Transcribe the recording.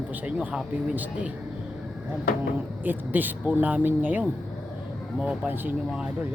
Po sa inyo, happy Wednesday. Yan, pang 8 days po namin ngayon. Kung mapapansin nyo, mga idol.